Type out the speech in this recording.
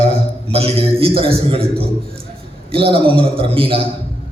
ಮಲ್ಲಿಗೆ, ಈ ಥರ ಹೆಸರುಗಳಿತ್ತು. ಇಲ್ಲ ನಮ್ಮ ಅಮ್ಮನ ಹತ್ರ ಮೀನಾ.